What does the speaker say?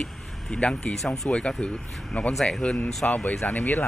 Thì đăng ký xong xuôi các thứ nó còn rẻ hơn so với giá niêm yết là.